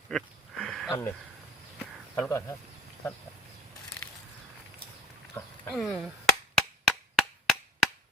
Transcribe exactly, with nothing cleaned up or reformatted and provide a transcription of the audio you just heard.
อันหนึ่ง อันก่อนครับท่าน อืม